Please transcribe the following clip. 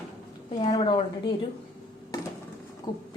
അപ്പോൾ ഞാനിവിടെ ഓൾറെഡി ഒരു കുപ്പി.